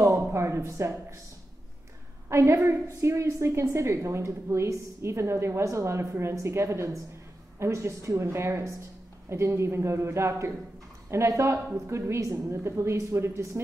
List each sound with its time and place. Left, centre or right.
0.3 s a woman's voice: right
2.2 s a woman's voice: right